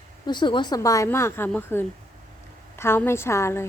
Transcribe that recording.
รู้สึกว่าสบายมากค่ะเมื่อคืน เท้าไม่ชาเลย